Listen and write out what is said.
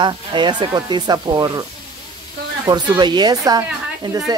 Ella se cotiza por su belleza. Entonces